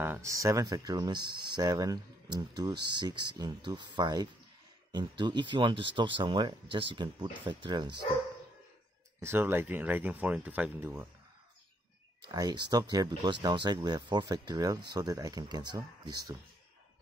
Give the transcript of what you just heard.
7 factorial means 7 into 6 into 5 into, if you want to stop somewhere, just you can put factorial and stop. Instead of like writing 4 into 5 into 1. I stopped here because downside we have 4 factorial, so that I can cancel these two.